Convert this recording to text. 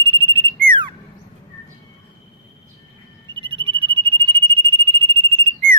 (no speech)